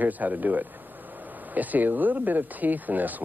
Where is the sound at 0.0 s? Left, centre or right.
Right.